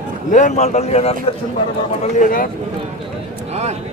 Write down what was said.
Lane মালটা নিয়ে যান, দেখছেন বারবার মালটা নিয়ে যান।